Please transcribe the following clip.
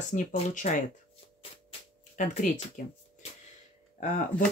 Не получает конкретики. Вот.